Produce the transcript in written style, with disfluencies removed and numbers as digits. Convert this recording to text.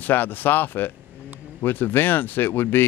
Inside the soffit. With the vents, it would be.